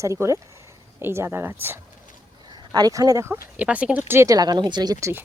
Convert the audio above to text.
সারি করে এই যে আদা গাছ। আর এখানে দেখো এপাশে কিন্তু ট্রেতে লাগানো হয়েছিল, এই যে ট্রে।